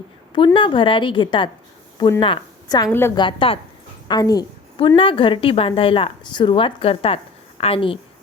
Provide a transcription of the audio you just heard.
पुन्हा भरारी घेतात, पुन्हा चांगलं गातात आणि पुन्हा घरटी बांधायला सुरुवात करतात आणि.